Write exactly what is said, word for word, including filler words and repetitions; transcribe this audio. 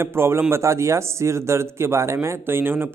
Problem बता दिया सिर दर्द के बारे में, तो इन्होंने।